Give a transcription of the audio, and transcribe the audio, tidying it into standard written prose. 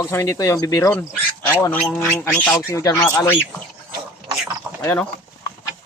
Sa amin dito yung bibiron. Ako, anong tawag sa inyo dyan mga kaloy? Ayan oh.